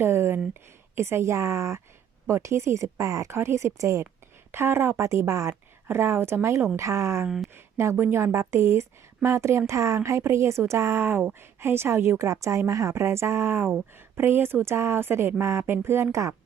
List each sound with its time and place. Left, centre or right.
0.0 s a sound: right
0.9 s speech: right
3.3 s speech: right
4.5 s a woman's voice: right
7.3 s speech: centre
7.5 s a woman's voice: right